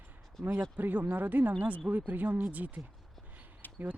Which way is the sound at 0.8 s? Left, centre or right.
Right.